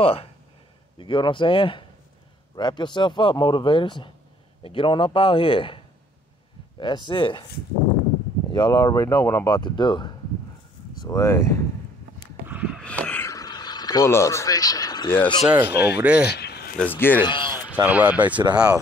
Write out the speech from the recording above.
Up. You get what I'm saying? Wrap yourself up, motivators, and get on up out here. That's it. Y'all already know what I'm about to do. So, hey. Pull ups. Yes, sir. Over there. Let's get it. Time to ride back to the house.